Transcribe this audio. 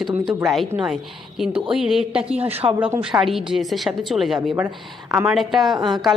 তুমি তো ব্রাইড নয়, কিন্তু ওই রেডটা কী হয়, সব রকম শাড়ি ড্রেসের সাথে চলে যাবে। এবার আমার একটা কালার।